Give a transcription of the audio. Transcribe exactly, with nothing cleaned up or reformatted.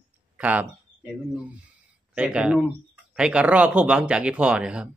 ครับ ใจมันหนุ่ม ไผก็ ใจเป็นหนุ่ม ไผก็รอความหวังจากอีพ่อเนี่ยครับ